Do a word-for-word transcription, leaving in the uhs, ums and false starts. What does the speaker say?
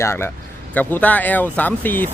ยากแล้ว กับคูต้า L สาม สี่